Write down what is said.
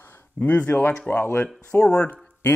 Move the electrical outlet forward.